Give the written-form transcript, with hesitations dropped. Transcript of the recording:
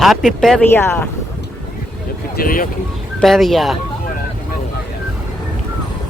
Happy Perya. Happy teriyaki. Perya.